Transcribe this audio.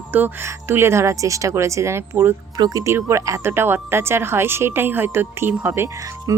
তুলে ধরার চেষ্টা করেছে, যেন প্রকৃতির উপর এতটা অত্যাচার হয়, সেটাই হয়তো থিম হবে।